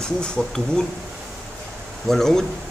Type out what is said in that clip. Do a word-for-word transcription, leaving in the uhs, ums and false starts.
الدفوف والطبول والعود.